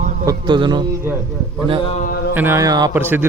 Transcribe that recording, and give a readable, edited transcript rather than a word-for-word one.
ભક્તોજનો એને અહીંયા આ પ્રસિદ્ધિ.